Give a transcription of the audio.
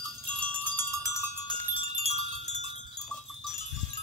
(no speech)